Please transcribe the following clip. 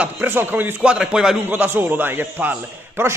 Preso al come di squadra e poi vai lungo da solo, dai, che palle. Però ci